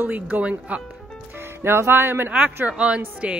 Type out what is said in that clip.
Going up. Now, if I am an actor on stage,